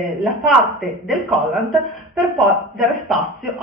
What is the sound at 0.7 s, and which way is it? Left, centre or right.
Speech, centre.